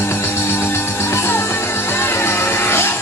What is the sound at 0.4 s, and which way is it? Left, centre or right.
Music, left.